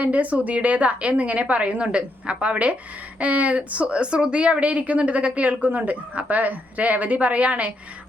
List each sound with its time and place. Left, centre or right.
0.0 s a woman's voice: right